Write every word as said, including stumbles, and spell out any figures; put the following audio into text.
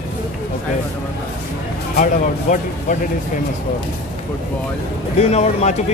Okay. Heard about what what it is famous for? Football. Do you know about Machu Picchu?